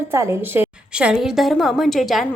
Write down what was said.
चालेल. शरीरधर्म म्हणजे.